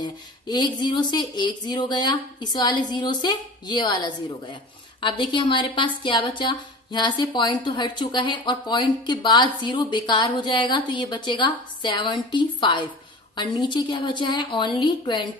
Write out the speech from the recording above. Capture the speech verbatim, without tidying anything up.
हैं। एक जीरो से एक जीरो गया, इस वाले जीरो से ये वाला जीरो गया। अब देखिए हमारे पास क्या बचा, यहाँ से पॉइंट तो हट चुका है और पॉइंट के बाद जीरो बेकार हो जाएगा, तो ये बचेगा सेवेंटी फाइव और नीचे क्या बचा है, ओनली ट्वेंटी।